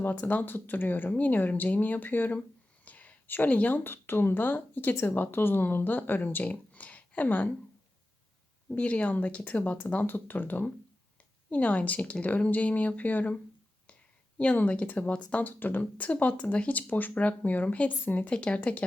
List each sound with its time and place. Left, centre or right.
0.0 s speech: left
2.8 s a sound: left
3.8 s speech: left
8.7 s speech: left
14.3 s speech: left